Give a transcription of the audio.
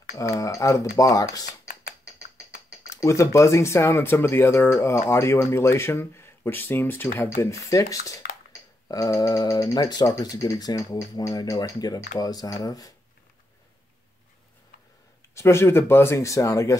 Out of the box with a buzzing sound and some of the other audio emulation, which seems to have been fixed. Nightstalker is a good example of one I know I can get a buzz out of. Especially with the buzzing sound. I guess